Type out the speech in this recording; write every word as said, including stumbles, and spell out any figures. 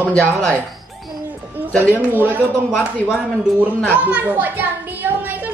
มันยาวเท่าไหร่ จะเลี้ยงงูแล้วก็ต้องวัดสิว่าให้มันดูน้ำหนักดู มันขวดอย่างเดียวไงก็